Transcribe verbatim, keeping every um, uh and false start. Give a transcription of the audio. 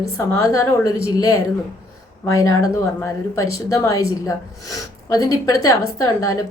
ഒരു സമാധാനമുള്ളൊരു ജില്ലയായിരുന്നു വയനാടെന്ന് പറഞ്ഞാൽ, ഒരു പരിശുദ്ധമായ ജില്ല. അതിന്റെ ഇപ്പോഴത്തെ അവസ്ഥ കണ്ടാൽ.